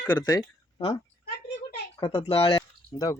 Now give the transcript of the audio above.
करतंय. हा, खतातला आळ्या जाऊ.